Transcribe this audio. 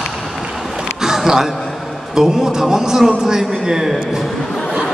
아니, 너무 당황스러운 타이밍에.